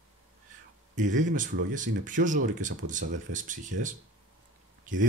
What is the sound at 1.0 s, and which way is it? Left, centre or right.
Speech, right.